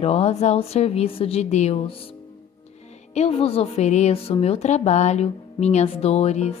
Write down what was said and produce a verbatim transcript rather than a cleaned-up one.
Ao serviço de Deus. Eu vos ofereço meu trabalho, minhas dores,